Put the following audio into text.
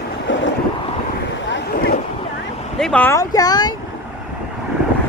Đi bộ chơi.